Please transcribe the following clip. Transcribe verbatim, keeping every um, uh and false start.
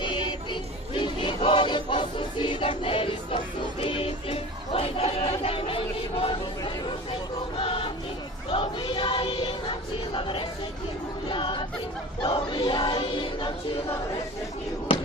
Тільки ходить по сусідах невісток судити. Ой, дай, ой, дай мені Боже, старушеньку мати, коби я її навчила в решеті гуляти, коби я її навчила в решеті гуляти.